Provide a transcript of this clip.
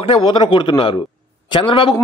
ఒకటే ఊదర కొడుతున్నారు. చంద్రబాబుకు.